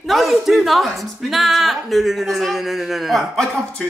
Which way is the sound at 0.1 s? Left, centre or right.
Centre.